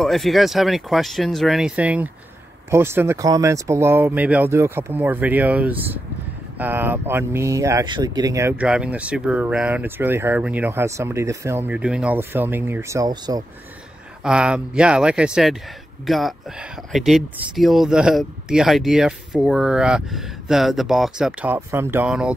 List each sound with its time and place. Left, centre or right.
0.0 s speech: centre
14.2 s speech: centre